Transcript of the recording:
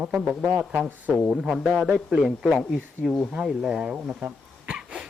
ท่านบอกว่าทางศูนย์ Honda ได้เปลี่ยนกล่อง ECU ให้แล้วนะครับ